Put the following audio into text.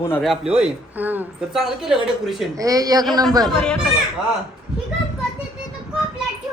होणार आहे आपली होय. हा. तर चांगलं केलं का डेकोरेशन? ए, एक नंबर. हा. ही गणपती तिथं कोपऱ्यात.